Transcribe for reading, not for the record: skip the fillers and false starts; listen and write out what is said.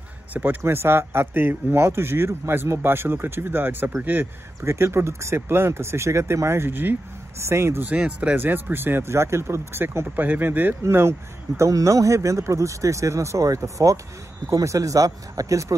Você pode começar a ter um alto giro, mas uma baixa lucratividade. Sabe por quê? Porque aquele produto que você planta, você chega a ter margem de 100, 200, 300%. Já aquele produto que você compra para revender, não. Então não revenda produtos de terceiros na sua horta. Foque em comercializar aqueles produtos.